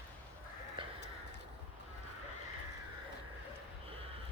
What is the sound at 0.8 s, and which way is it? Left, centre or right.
Crow, right.